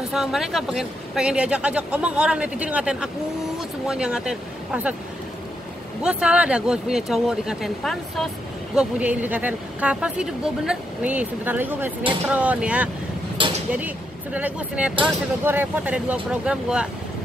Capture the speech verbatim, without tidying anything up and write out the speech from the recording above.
Sama mereka, pengen pengen diajak-ajak omong orang netizen ngatain aku semuanya, ngatain pansos. Gue salah dah, gue punya cowok dikatain pansos, gue punya ini dikatain, kapan sih hidup gue bener? Nih sebentar lagi gue main sinetron ya. Jadi sebentar lagi gue sinetron, sebentar gue repot, ada dua program gue.